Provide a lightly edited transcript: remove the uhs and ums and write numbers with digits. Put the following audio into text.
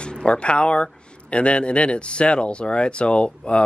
or power, and then it settles. All right, so